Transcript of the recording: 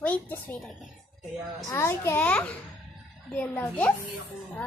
Wait, just wait again. Okay. Do you know this?